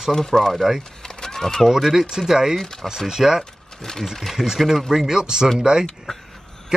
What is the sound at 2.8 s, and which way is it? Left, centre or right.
Speech, centre.